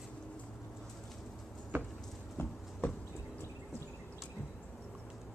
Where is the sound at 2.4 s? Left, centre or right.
Left.